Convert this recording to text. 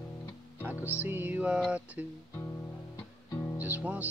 I can see you are too. Just one.